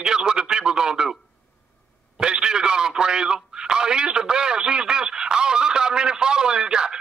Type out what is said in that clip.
Guess what the people gonna do? They still gonna praise him. Oh, he's the best. He's this. Oh, look how many followers he's got.